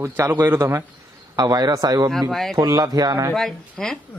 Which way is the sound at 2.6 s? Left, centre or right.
Right.